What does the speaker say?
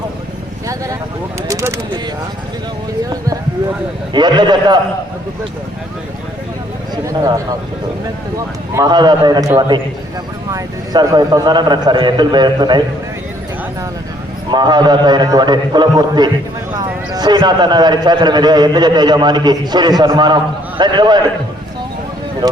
ఎడ్ల జత చిన్నగా మహాదాత అయినటువంటి సార్ కొంచెం తొందరగా రండి సార్, ఎద్దులు పెరుగుతున్నాయి. మహాదాత అయినటువంటి పులపర్తి శ్రీనాథ్ అన్న గారి చేతుల మీద ఎద్దుల జత యజమానికి శ్రీ సన్మానం. రండి, నిలబడండి.